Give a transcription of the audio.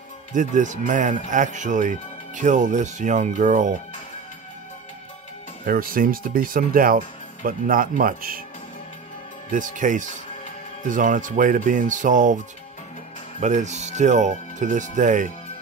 Did this man actually kill this young girl? There seems to be some doubt, but not much. This case is on its way to being solved, but it's still, to this day,